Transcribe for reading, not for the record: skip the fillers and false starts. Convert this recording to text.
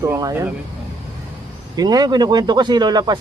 Ito nga yan. Yun nga yung kinukwento ko si Lola Paz.